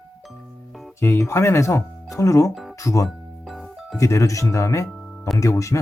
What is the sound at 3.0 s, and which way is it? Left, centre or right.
Music, centre.